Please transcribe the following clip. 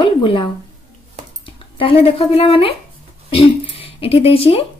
ବୁଲାଅ। ତାହେଲେ ଦେଖ ପିଲାମାନେ, ଏଠି ଦେଇଛି।